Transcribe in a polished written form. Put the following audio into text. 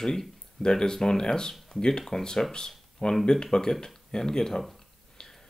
That is known as Git Concepts on Bitbucket and GitHub.